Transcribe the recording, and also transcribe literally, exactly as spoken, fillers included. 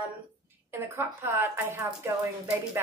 Um, in the crock pot, I have going baby